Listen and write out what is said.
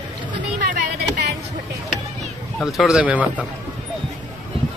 तो नहीं मार पाएगा, तेरे पैर छोटे। चल छोड़ दे, मैं मारता हूँ।